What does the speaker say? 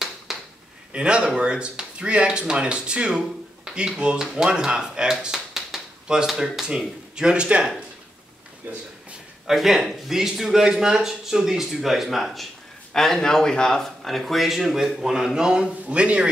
In other words, 3x minus 2 equals 1/2 x plus 13. Do you understand? Yes, sir. Again, these two guys match, so these two guys match. And now we have an equation with one unknown, linear.